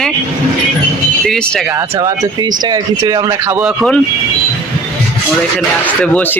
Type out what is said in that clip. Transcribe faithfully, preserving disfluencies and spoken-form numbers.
তিরিশ টাকা। আচ্ছা, মাত্র তিরিশ টাকা খিচুড়ি আমরা খাবো এখন। আমরা এখানে আসতে বসি।